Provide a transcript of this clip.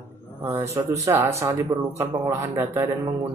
Suatu saat sangat diperlukan pengolahan data dan menggunakan.